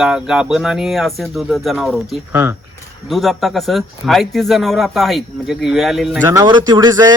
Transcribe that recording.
गाभण आणि असे दूध जनावर होती. दूध आता कसं आहे, ती जनावर आता आहेत, म्हणजे वेळ आलेली नाही. जनावर तेवढीच आहे.